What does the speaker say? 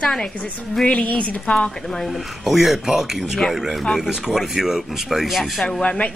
Down here because it's really easy to park at the moment. Oh yeah, parking's great round here. There's quite a few open spaces. Yeah, so make